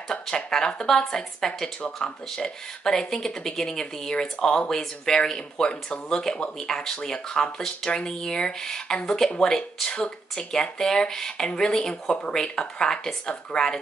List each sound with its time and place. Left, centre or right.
0.1 s speech: centre